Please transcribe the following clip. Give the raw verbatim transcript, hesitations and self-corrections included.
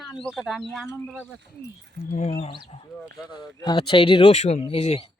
আনবো কেটা? আমি আনন্দ বাজার। হুম। আচ্ছা, এটি রসুন, এই যে।